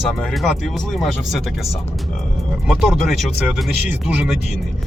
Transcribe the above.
Саме агрегати і вузли, майже все таке саме. Мотор, до речі, оцей 1.6 дуже надійний.